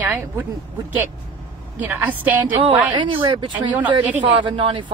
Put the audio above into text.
Would get, you know, a standard wage. Anywhere between 35 and 95.